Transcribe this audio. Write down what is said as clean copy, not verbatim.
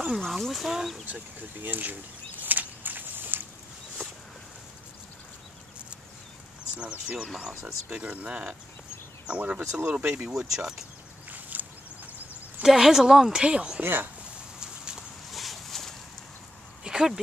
Something wrong with him? Yeah, it looks like it could be injured. It's not a field mouse. That's bigger than that. I wonder if it's a little baby woodchuck. That has a long tail. Yeah. It could be.